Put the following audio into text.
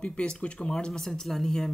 Paste कुछ commands मसलन चलानी है।